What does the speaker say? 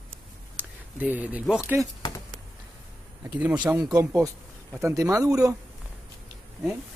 Del bosque. Aquí tenemos ya un compost bastante maduro, ¿eh?